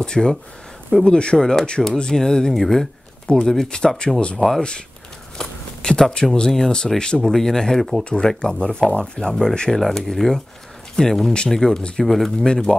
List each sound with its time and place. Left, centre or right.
0.0 s speech: centre
3.3 s speech: centre
4.4 s speech: centre
5.4 s a sound: centre
6.5 s speech: centre